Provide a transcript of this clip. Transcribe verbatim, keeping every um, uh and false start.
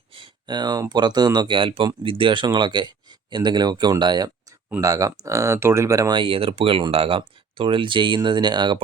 പുറത്തു നിന്നൊക്കെ അല്പം വിദ്വേഷങ്ങളൊക്കെ എന്തെങ്കിലുമൊക്കെ ഉണ്ടായാൽ ഉണ്ടാകാം. തൊഴിൽപരമായി എതിർപ്പുകൾ ഉണ്ടാകാം. തൊഴിൽ ചെയ്യുന്നതിന് ആകെ.